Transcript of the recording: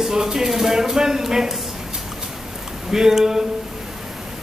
Working environment makes will.